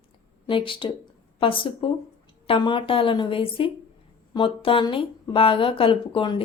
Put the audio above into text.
Next పసుపు, టమాటాలను వేసి మొత్తాన్ని బాగా కలుపుకోండి.